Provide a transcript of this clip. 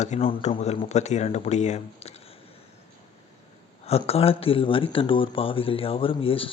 11 முதல் 32 முடிய. அக்காலத்தில் வரி தண்டுவோர் பாவிகள் யாவரும் இயேசு.